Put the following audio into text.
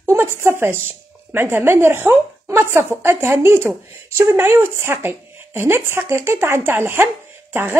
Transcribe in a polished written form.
وما تتصفاش، معناتها ما نرحو ما تصفو، اتهنيتو. شوفي معايا واش تسحقي. هنا تسحقي قطعه نتاع لحم تاع.